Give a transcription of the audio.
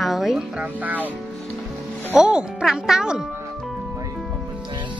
ហើយ 5តោន អូ5តោន។